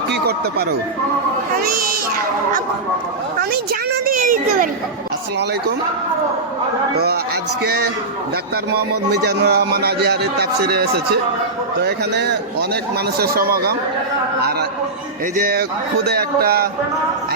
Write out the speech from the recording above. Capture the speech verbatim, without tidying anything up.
কি করতে পারো? আমি আমি জানা দিয়ে দিতে পারি। আসসালামু আলাইকুম। তো আজকে ডাক্তার মোহাম্মদ মিজানুর রহমান আজহারির তাফসিরে এসেছে। তো এখানে অনেক মানুষের সমাগম। আর এই যে খুদে একটা।